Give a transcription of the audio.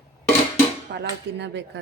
Pulao ತಿನ್ನಬೇಕಾ.